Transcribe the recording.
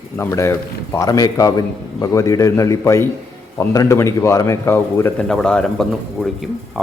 നമ്മുടെ പാറമേക്കാവിൻ ഭഗവതിയുടെ എഴുന്നള്ളിപ്പായി. 12 മണിക്ക് പാറമേക്കാവ് പൂരത്തിൻ്റെ അവിടെ ആരംഭം കുറിക്കും.